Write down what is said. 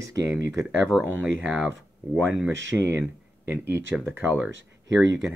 Game, you could ever only have one machine in each of the colors. Here you can